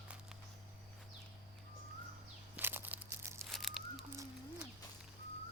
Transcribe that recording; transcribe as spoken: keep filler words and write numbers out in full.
อื้อหือ